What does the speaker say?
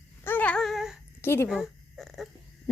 কি দিব?